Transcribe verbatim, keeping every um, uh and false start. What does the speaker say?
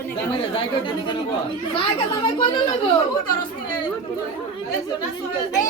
জামাইরে জায়গা দিতে না। জায়গা জামাই কইলে লইব।